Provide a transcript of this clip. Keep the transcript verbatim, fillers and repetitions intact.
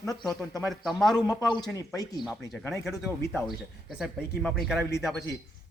નથી થતો અને તમારે તમારું મપાવવું છે ને એ પૈકી માપણી છે. ઘણા ખેડૂતો એવો બીતા હોય છે કે સાહેબ, પૈકી માપણી કરાવી લીધા પછી.